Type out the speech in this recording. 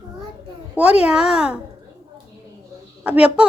போறியா? அப்போ எப்போ?